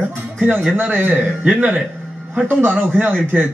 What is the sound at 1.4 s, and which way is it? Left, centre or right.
Speech, right.